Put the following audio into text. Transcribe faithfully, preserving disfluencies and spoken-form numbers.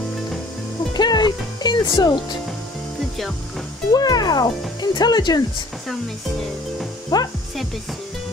Okay, insult. Pujoko. Wow, intelligence. Samisu. What? Sebisu.